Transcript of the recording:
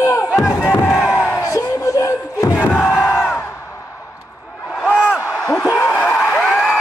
심우준! 오케이!